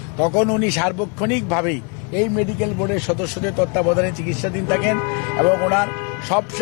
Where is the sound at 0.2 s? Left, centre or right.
Centre.